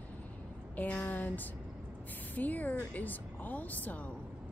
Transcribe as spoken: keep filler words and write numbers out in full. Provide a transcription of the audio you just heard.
And fear is also